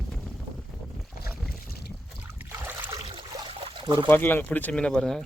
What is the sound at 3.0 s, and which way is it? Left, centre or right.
Trickle, right.